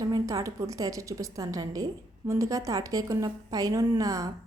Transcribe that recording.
తాటిపూలు తయారు చేసి చూపిస్తాను రండి. ముందుగా తాటికాయకున్న పైన ఉన్న